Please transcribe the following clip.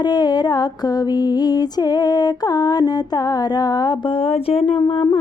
રાખવી છે, કાન તારા ભજનમાં.